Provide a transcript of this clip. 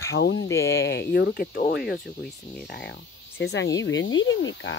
가운데 이렇게 또 올려주고 있습니다요. 세상이 웬일입니까?